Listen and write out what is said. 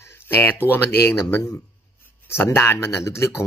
แต่ตัวมันเองน่ะมัน สันดานมันน่ะลึกๆของ